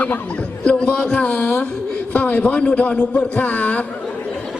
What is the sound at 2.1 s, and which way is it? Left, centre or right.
A man's voice, left.